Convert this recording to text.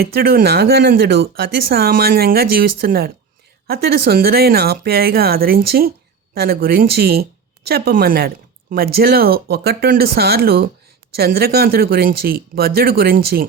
మిత్రుడు నాగానందుడు అతి సామాన్యంగా జీవిస్తున్నాడు. అతడు సుందరయ్యను ఆప్యాయగా ఆదరించి తన గురించి చెప్పమన్నాడు. మధ్యలో 1-2 సార్లు చంద్రకాంతుడి గురించి, భద్రుడి గురించి.